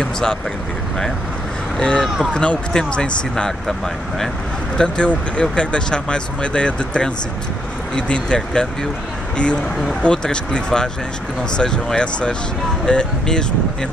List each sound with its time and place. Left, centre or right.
0.0 s speech: centre
1.8 s speech: centre
4.7 s speech: centre
10.0 s speech: centre